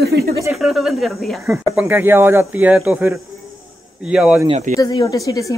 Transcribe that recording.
Video के चक्कर में बंद कर दिया। पंखे की आवाज़ आती है तो फिर ये आवाज़ नहीं आती है। तो यो टेसी टेसी।